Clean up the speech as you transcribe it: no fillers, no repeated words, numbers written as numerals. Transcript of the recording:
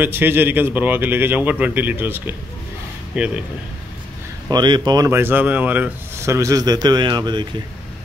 मैं 6 जेरिकन्स भरवा के लेके जाऊंगा 20 लीटर्स के। ये देखें, और ये पवन भाई साहब हैं हमारे सर्विसेज देते हुए यहाँ पे देखिए।